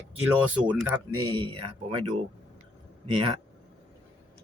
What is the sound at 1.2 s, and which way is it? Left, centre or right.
Speech, centre.